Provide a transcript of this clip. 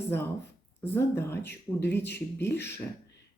Задач удвічі більше,